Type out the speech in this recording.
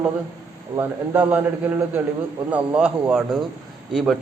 ഉള്ളത്? എന്താ അള്ളാഹിന്റെ അടുക്കലുള്ള തെളിവ്? ഒന്ന്, അള്ളാഹുവാണ് ഈ.